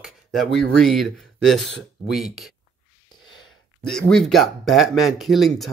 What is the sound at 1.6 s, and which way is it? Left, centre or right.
Speech, left.